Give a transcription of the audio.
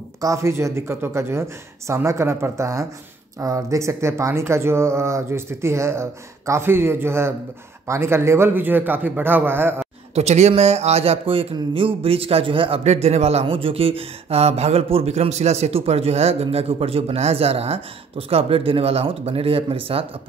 काफ़ी जो है दिक्कतों का जो है सामना करना पड़ता है। और देख सकते हैं पानी का जो स्थिति है, काफ़ी जो है पानी का लेवल भी जो है काफ़ी बढ़ा हुआ है। तो चलिए मैं आज आपको एक न्यू ब्रिज का जो है अपडेट देने वाला हूं, जो कि भागलपुर विक्रमशिला सेतु पर जो है गंगा के ऊपर जो बनाया जा रहा है, तो उसका अपडेट देने वाला हूं। तो बने रहिए आप मेरे साथ।